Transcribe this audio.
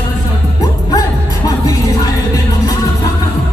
Hey, my feet higher than a motherfucker.